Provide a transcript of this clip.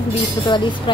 20 रुपये वाली।